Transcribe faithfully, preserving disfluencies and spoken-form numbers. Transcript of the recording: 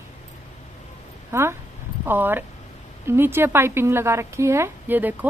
हाँ, और नीचे पाइपिंग लगा रखी है, ये देखो।